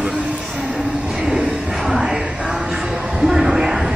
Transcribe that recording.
725 bound for Nagoya.